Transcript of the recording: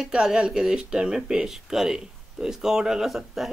कार्यालय के रजिस्टर में पेश करे, तो इसका ऑर्डर कर सकता है।